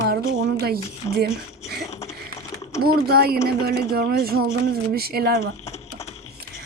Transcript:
Vardı, onu da yedim. Burada yine böyle görmüş olduğunuz gibi şeyler var.